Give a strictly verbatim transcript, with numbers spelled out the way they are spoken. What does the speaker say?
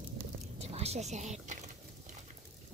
Det var så sad.